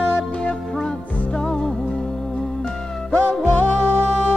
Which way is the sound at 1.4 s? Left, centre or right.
Left.